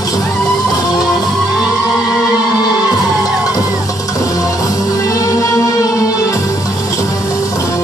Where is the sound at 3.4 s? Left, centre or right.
Left.